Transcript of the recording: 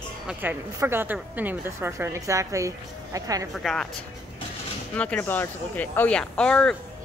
Okay, forgot the name of this restaurant exactly. I kind of forgot. I'm not gonna bother to look at it. Oh yeah, R.